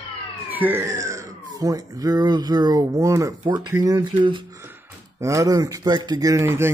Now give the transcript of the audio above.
Okay, 0.001 at 14 inches. Now, I don't expect to get anything.